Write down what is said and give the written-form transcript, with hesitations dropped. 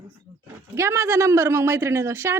घ्या माझा नंबर मग मैत्रिणीनो. शहा.